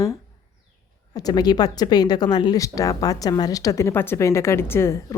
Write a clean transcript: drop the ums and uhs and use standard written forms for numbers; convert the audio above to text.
അച്ചമ്മയ്ക്ക് ഈ പച്ച പെയിൻറ്റൊക്കെ നല്ല ഇഷ്ടമാണ്. അപ്പോൾ അച്ഛന്മാരുടെ ഇഷ്ടത്തിന് പച്ച പെയിൻറ്റൊക്കെ അടിച്ച്.